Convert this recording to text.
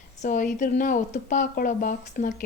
So ಇದನ್ನ ತುಪ್ಪ ಹಾಕೊಳ್ಳೋ ಬಾಕ್ಸ್ನ.